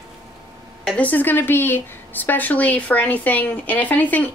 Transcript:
This is going to be especially for anything, and if anything